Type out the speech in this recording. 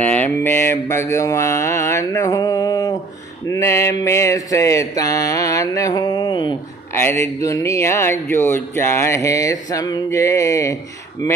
न मैं भगवान हूँ न मैं शैतान हूँ, अरे दुनिया जो चाहे समझे। मैं।